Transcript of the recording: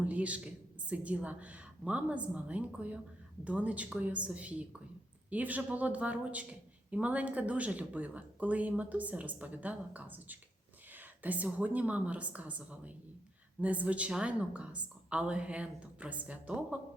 Ліжки сиділа мама з маленькою донечкою Софійкою. Їй вже було 2 рочки, і маленька дуже любила, коли їй матуся розповідала казочки. Та сьогодні мама розказувала їй не звичайну казку, а легенду про святого.